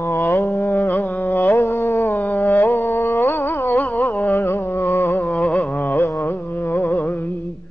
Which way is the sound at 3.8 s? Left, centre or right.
Left.